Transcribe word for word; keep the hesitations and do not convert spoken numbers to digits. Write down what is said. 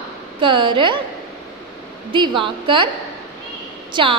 कर, दिवाकर, चा।